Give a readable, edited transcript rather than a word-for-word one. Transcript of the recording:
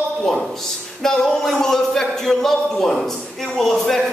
Ones. Not only will it affect your loved ones, it will affect